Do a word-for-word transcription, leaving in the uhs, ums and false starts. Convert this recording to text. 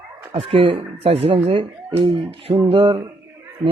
আজকে চাইছিলাম যে এই সুন্দর।